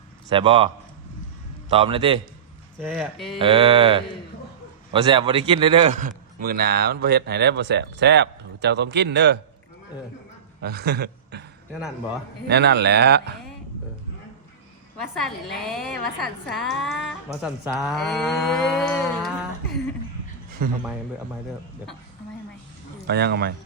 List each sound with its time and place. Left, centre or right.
0.3 s a sound: centre
1.7 s a sound: centre
2.8 s speech: centre
3.3 s a sound: centre
4.9 s a man's voice: centre; by 9.4 s right
10.6 s a man's voice: right
12.5 s speech: right
15.6 s speech: centre
20.6 s a man's voice: right
23.0 s speech: right